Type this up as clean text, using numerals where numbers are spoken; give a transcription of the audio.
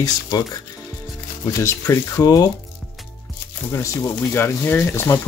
Acebook, which is pretty cool. We're gonna see what we got in here. It's my